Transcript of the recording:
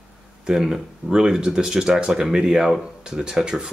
Then really this just acts like a MIDI out to the Tetraflex.